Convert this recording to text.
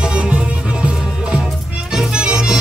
(no speech)